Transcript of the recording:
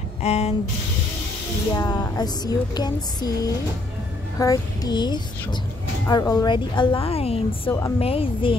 And yeah, as you can see, her teeth are already aligned. So amazing.